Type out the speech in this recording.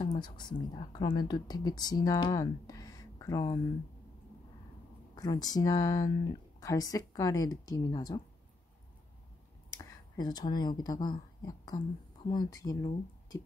살짝만 섞습니다. 그러면 또 되게 진한 그런 진한 갈색깔의 느낌이 나죠. 그래서 저는 여기다가 약간 permanent yellow deep.